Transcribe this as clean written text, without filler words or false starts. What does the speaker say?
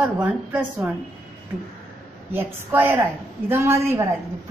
1 plus 1 2 x square ஆயிடும். இதை மாதிரி வராது. இது.